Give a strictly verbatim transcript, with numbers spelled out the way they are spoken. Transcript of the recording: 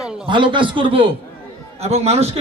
ভালো কাজ করব এবং মানুষকে।